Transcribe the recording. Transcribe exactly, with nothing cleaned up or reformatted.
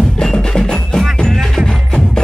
(no speech)